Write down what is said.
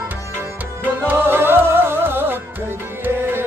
گلاب کریے۔